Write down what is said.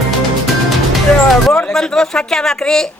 Road ಬಂದು ಸ್ವಚ್ಛ ಆಗ್ಬೇಕ್ರಿ.